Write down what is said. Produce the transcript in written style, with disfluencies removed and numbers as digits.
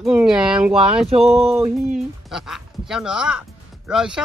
Ngàn qua xôi. Sao nữa? Rồi sao?